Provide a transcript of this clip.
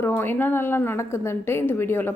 என்னென்னலாம் நடக்குதுன்ட்டு இந்த வீடியோவில்.